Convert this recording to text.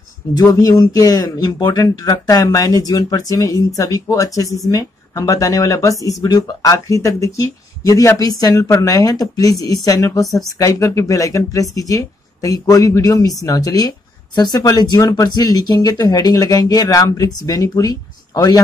जो भी उनके इम्पोर्टेंट रखता है मायने जीवन परिचय में, इन सभी को अच्छे से इसमें हम बताने वाले हैं। बस इस वीडियो को आखिरी तक देखिए। यदि आप इस चैनल पर नए हैं तो प्लीज इस चैनल को सब्सक्राइब करके bell icon press कीजिए ताकि कोई भी वीडियो मिस ना हो। चलिए सबसे पहले जीवन परिचय लिखेंगे तो हेडिंग लगाएंगे राम वृक्ष बेनीपुरी और यहाँ।